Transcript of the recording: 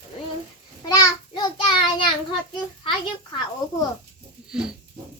พระดาลูกจะอย่างเขาจุเขายุบเขาพวก.